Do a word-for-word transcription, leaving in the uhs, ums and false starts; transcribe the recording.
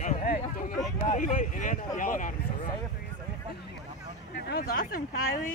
Hey, hey guys. Wait, and then yelling at him. That was awesome, Kylie.